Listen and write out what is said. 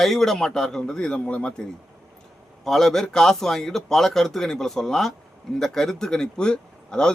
கைவிட மாட்டார்கள்ன்றது இதன் மூலமாக தெரியுது. பல பேர் காசு வாங்கிக்கிட்டு பல கருத்து கணிப்பில் சொல்லலாம். இந்த கருத்து கணிப்பு, அதாவது